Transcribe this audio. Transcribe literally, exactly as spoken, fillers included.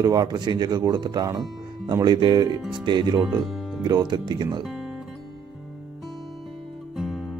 ഒരു വാട്ടർ ചേഞ്ചൊക്കെ കൊടുത്തിട്ടാണ് നമ്മൾ ഇതേ സ്റ്റേജിലോട്ട് ഗ്രോത്ത് എത്തിക്കുന്നത്.